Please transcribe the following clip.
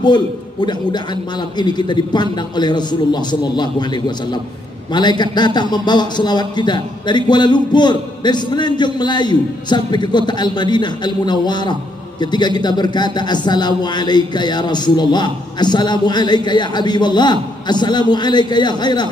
Mudah-mudahan malam ini kita dipandang oleh Rasulullah sallallahu alaihi wasallam. Malaikat datang membawa selawat kita dari Kuala Lumpur, dari Semenanjung Melayu sampai ke kota Al-Madinah Al-Munawwarah. Ketika kita berkata Assalamualaikum ya Rasulullah, Assalamualaikum ya Habiballah, Assalamualaikum ya khaira.